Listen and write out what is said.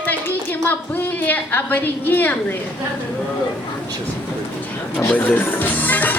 Это, видимо, были аборигены. Обойдет.